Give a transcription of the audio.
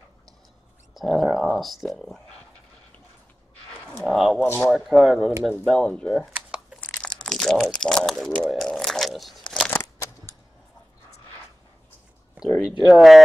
Tyler Austin. One more card would have been Bellinger. He's always behind Arroyo, I noticed. Dirty Joe.